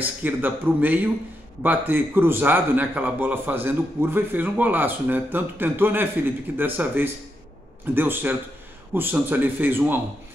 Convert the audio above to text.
Esquerda para o meio, bater cruzado, né, aquela bola fazendo curva, e fez um golaço, né? Tanto tentou, né, Felipe, que dessa vez deu certo. O Santos ali fez 1-1.